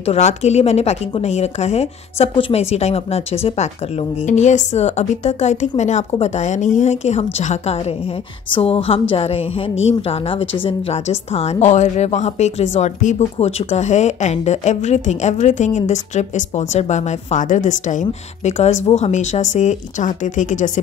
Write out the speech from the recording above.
तो रात के लिए मैंने पैकिंग को नहीं रखा है, सब कुछ मैं इसी टाइम अपना अच्छे से पैक कर लूँगी। एंड येस, अभी तक I think मैंने आपको बताया नहीं है कि हम जा कहाँ रहे हैं। सो हम जा रहे हैं Neemrana, which is in Rajasthan, और वहाँ पे एक रिजॉर्ट भी बुक हो चुका है। And everything in this trip is sponsored by my father this time, because वो हमेशा से चाहते थे कि जैसे